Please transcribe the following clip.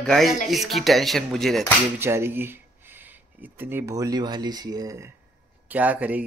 Guys इसकी tension मुझे रहती है बेचारी की, इतनी भोली भाली सी है, क्या करेगी।